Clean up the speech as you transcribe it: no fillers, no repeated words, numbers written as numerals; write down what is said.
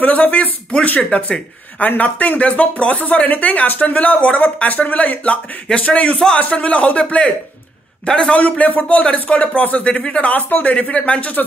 Philosophy is bullshit, that's it. And nothing, there's no process or anything. Aston Villa, whatever, Aston Villa, yesterday you saw Aston Villa, how they played. That is how you play football. That is called a process. They defeated Arsenal, they defeated Manchester.